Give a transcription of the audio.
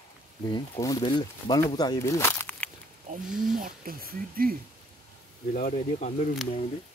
මේ කොහොමද බෙල්ල? බලන්න පුතා මේ බෙල්ල. අම්මට සිඩි. වෙලාවට වැඩිය කන්න දුන්නේ නෑ හොඳේ.